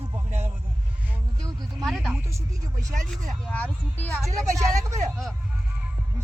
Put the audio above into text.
પકડ્યા હતા બધા. કેવું થયું તું મારે તા? હું તો છૂટી ગયો, પૈસા આલી દીધા. હારું છૂટી. કેટલા પૈસા આલ્યા ખબર હે? હા.